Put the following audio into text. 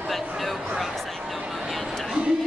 But no peroxide, no ammonia dye.